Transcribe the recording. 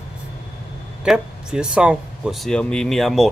Kép phía sau của Xiaomi Mi A1.